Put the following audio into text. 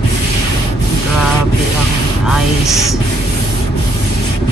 Grabe ang ice.